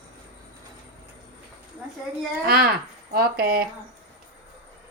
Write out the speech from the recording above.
എന്നാ ശരിയേ. ആ, ഓക്കേ.